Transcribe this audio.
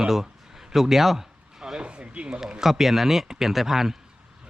ดู ลูกเดียว เอาแล้วเห็นกิ่งมาสองลูก ก็เปลี่ยนอันนี้ เปลี่ยนสายพาน